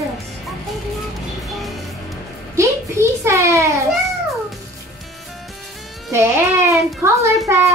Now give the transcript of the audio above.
Game pieces! No! Pen! Color pen!